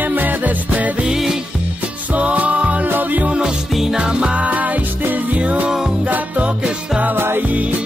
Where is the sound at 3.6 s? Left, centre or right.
Centre.